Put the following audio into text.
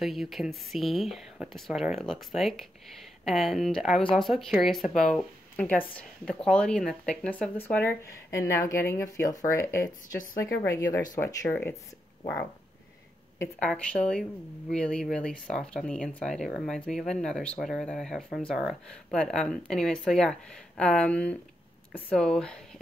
So you can see what the sweater looks like. And I was also curious about, I guess, the quality and the thickness of the sweater, and now getting a feel for it. It's just like a regular sweatshirt. It's, wow. It's actually really, really soft on the inside. It reminds me of another sweater that I have from Zara. But anyway, so yeah. So